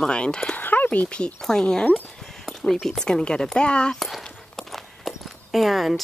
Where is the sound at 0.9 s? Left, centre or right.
Left.